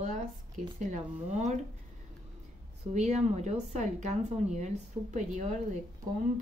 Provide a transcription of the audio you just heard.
Que es el amor. Su vida amorosa alcanza un nivel superior de